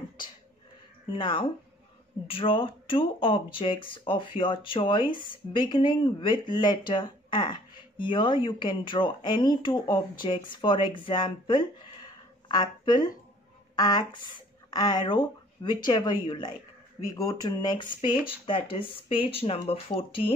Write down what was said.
Now draw two objects of your choice beginning with letter A. Here you can draw any two objects, for example, apple, axe, arrow, whichever you like. We go to next page, that is page number 14.